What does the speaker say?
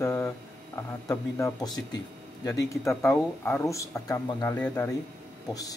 terminal positif. Jadi kita tahu arus akan mengalir dari positif.